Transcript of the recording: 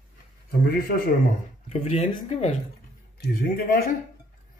Damit ich das so mache. Ich hoffe, die Hände sind gewaschen. Die sind gewaschen.